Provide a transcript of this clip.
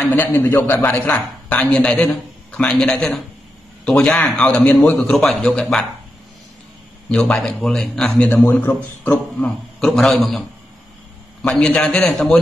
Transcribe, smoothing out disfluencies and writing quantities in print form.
ម្នាក់មានប្រយោគកបាត់អីខ្លះតែអញមានដែរទេណាខ្មែរមានដែរទេណាតួយ៉ាងឲ្យតែមានមួយគឺគ្រប់ហើយប្រយោគកបាត់នយោបាយបាច់វល់ទេអាមានតែមួយគ្រប់គ្រប់មកគ្រប់100មកខ្ញុំមិនមានច្រើនទេតែមួយ។